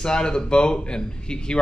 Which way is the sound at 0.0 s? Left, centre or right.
Left.